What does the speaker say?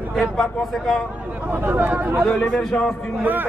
Et par conséquent de l'émergence d'une Mauritanie.